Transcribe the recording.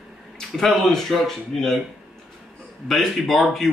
We've had a little instruction, you know, basically barbecue